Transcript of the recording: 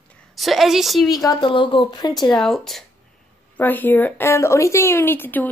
So as you see, we got the logo printed out right here, and the only thing you need to do